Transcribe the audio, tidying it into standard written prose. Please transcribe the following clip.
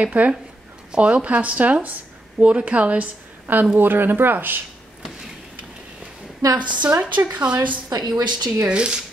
Paper, oil pastels, watercolors, and water and a brush. Now, to select your colors that you wish to use,